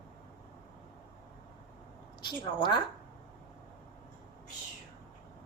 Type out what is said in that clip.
Quinoa.